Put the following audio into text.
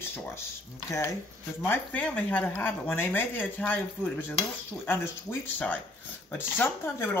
Sauce, okay? Because my family had a habit, when they made the Italian food, it was a little sweet, on the sweet side. But sometimes they would